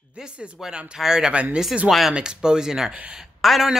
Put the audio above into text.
This is what I'm tired of, and this is why I'm exposing her. I don't know.